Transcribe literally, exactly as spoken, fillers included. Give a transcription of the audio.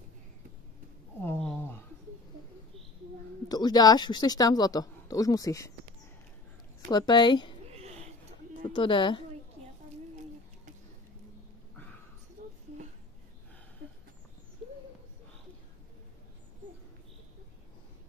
Oh. To už dáš, už jsi tam, zlato. To už musíš. Sklepej. Co to jde?